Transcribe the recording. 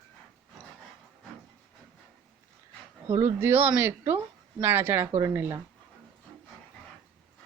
হলুদ দিয়েও আমি একটু নাড়াচাড়া করে নিলাম।